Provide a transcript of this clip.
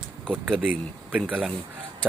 กดกระดิ่งเป็นกำลังใจ